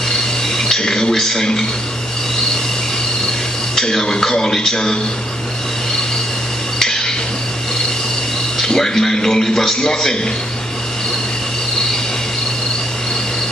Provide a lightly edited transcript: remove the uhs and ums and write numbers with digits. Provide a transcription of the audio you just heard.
Take how we think. Take how we call each other. The white man don't leave us nothing.